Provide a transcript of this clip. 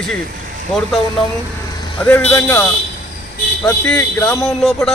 కోరుతూ ఉన్నాము. అదేవిధంగా ప్రతి గ్రామం లోపల.